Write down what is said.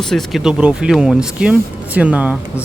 Сосиски Добров Ліонські. Ціна.